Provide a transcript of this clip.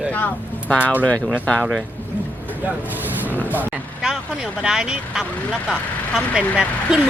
เจ้า ซาวเลย ถุงละซาวเลย เจ้า ข้าวเหนียวบ่าดายนี่ตำแล้วก็ทำเป๋นแบบพื้น